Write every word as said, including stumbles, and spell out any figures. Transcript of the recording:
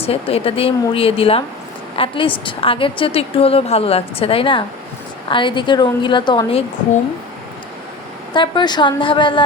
তো এটা দিয়ে মুড়িয়ে দিলাম। অ্যাটলিস্ট আগের চেয়ে তো একটু হলেও ভালো লাগছে, তাই না? আর এদিকে রঙ্গিলা তো অনেক ঘুম। তারপর সন্ধ্যাবেলা।